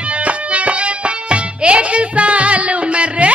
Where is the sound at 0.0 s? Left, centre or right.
Right.